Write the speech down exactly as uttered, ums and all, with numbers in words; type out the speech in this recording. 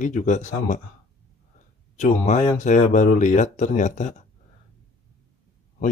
Juga sama. Cuma yang saya baru lihat ternyata. Oh.